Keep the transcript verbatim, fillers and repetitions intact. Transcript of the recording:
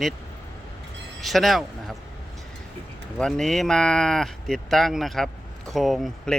นิด Channel นะครับ วันนี้มาติดตั้งนะครับ โครงเหล็ก